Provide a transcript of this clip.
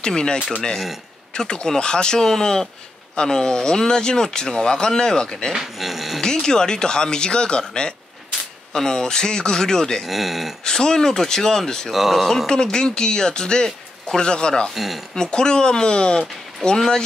てみないとね、ちょっとこの葉性の同じのっていうのが分かんないわけね。元気悪いと葉短いからね、生育不良で、そういうのと違うんですよ。これ本当の元気いいやつでこれだから、もうこれはもう同じ。